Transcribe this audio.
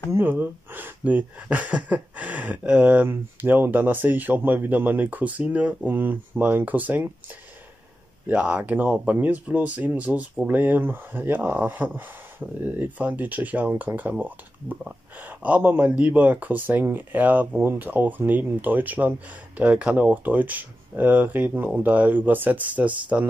Nee. Ja, und danach sehe ich auch mal wieder meine Cousine und meinen Cousin. Ja, genau. Bei mir ist bloß eben so das Problem, ja, ich fahre in die Tschechei und kann kein Wort. Aber mein lieber Cousin, er wohnt auch neben Deutschland, da kann er auch Deutsch reden und da übersetzt es dann.